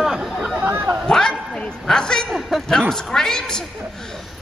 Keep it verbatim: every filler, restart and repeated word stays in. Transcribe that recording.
What? Nothing? No screams?